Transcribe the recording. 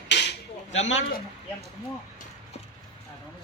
જમવાનું.